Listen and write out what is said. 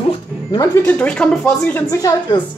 Niemand wird hier durchkommen, bevor sie nicht in Sicherheit ist.